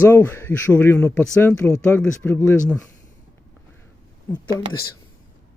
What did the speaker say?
Ішов рівно по центру, отак десь приблизно. Отак десь.